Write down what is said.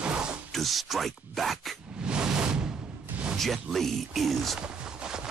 To strike back. Jet Li is.